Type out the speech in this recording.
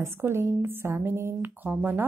Masculine, feminine, common.